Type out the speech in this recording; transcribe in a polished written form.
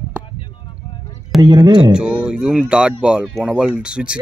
So இதுவும் dot ball. போன பால் சுவிட்ச்.